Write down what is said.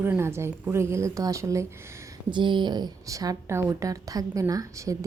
না যায়। পুড়ে গেলে তো আসলে যে স্বাদটা ওইটার থাকবে না। সে।